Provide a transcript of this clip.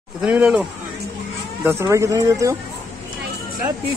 कितनी भी ले लो, 10 रुपए कितनी देते हो?